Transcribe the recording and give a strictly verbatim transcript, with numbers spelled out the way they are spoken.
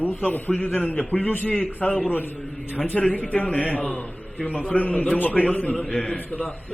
우수하고 분류되는 이제 분류식 사업으로 전체를 했기 때문에 어. 지금 뭐 그런 경우가 거의 없습니다. 예. 거다.